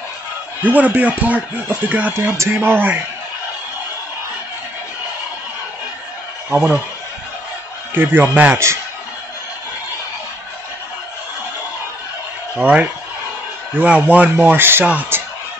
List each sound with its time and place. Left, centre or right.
0.6 s speech: right
2.3 s speech: right
6.5 s speech: right
7.9 s speech: right
12.5 s speech: centre